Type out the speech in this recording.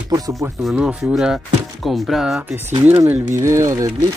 Por supuesto, una nueva figura comprada, que si vieron el video de Blitz.